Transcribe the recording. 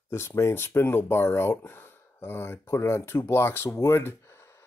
This main spindle bar out. I put it on two blocks of wood.